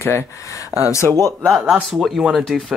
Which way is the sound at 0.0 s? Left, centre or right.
Left.